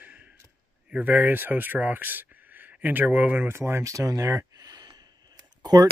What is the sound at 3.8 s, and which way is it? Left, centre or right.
Speech, right.